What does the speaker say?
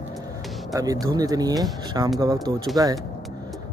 अभी धुंध इतनी है, शाम का वक्त हो चुका है।